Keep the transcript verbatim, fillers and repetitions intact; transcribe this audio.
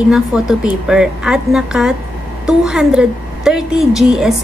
Na photo paper at naka two hundred thirty G S.